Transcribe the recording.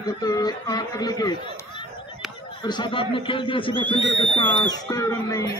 करते हुए और अगली गेंद और शादाब ने खेल दिया सीधा फील्डर के पास, कोई रन नहीं।